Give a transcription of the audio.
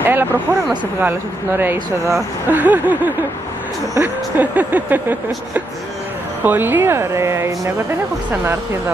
Έλα, προχώρα να σε βγάλω σε αυτήν την ωραία είσοδο. Πολύ ωραία είναι. Εγώ δεν έχω ξανάρθει εδώ.